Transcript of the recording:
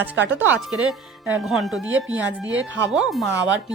কাটো তো আজকের ঘন্ট দিয়ে পেঁয়াজ দিয়ে খাবো। মা আবার।